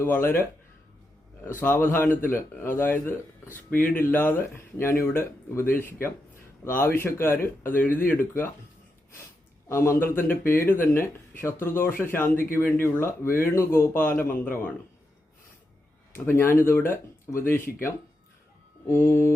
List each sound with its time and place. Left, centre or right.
0.0 s speech: left
1.5 s speech: left
9.6 s speech: left
16.1 s speech: left
18.9 s speech: left